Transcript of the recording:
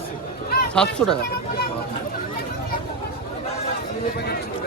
700 টাকা।